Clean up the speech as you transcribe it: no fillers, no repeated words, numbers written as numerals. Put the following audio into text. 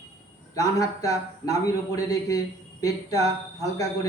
ডান হাতটা নাভির ওপরে রেখে পেটটা হালকা করে।